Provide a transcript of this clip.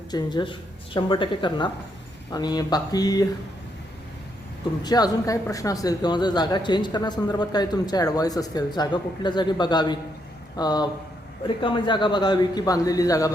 Changes 100% करणार. आणि बाकी तुमचे अजून काही प्रश्न असतील किंवा जर जागा चेंज करण्यासंदर्भात काही तुमचे ॲडवाईस असतील, जागा कुठल्या जागी बघावी, रिकामी जागा बघावी की बांधलेली जागा.